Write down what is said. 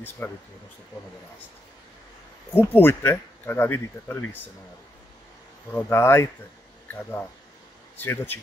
Ispraviti, odnosno ponovo rasti. Kupujte kada vidite prvi scenarij. Prodajte kada svjedočite.